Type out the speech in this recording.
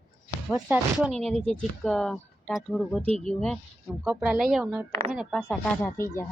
વરસાદ થયો ને એને લીધે ચીક ટાઢોળું વધી ગયું હે. હું કપડાં લઈ આવું, નહીંતર હે ને પાછા ટાઢા થઈ જાય.